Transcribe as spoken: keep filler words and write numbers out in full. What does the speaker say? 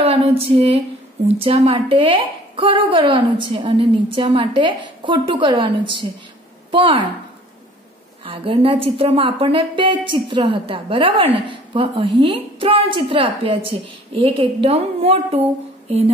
કરવાનું છે? ઊંચા માટે ખરું કરવાનું છે અને નીચા માટે ખોટું કરવાનું છે. પણ આગળના ચિત્રમાં આપણને બે જ ચિત્ર હતા, બરાબર ને? પણ અહીં ત્રણ ચિત્ર આપ્યા છે. એક એકદમ મોટું, એના.